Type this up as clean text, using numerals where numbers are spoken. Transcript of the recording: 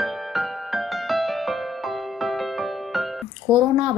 Corona.